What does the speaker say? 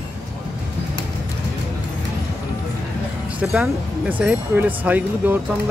İşte ben mesela hep böyle saygılı bir ortamda.